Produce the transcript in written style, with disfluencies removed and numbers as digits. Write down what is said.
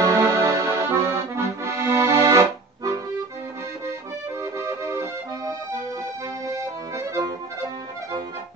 (no speech)